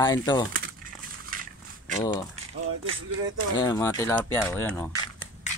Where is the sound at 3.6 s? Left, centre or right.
Centre.